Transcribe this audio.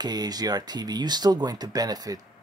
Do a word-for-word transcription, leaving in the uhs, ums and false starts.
K H D R T V, you're still going to benefit.